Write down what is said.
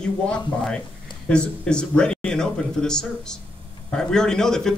you walk by is ready and open for this service. All right, we already know that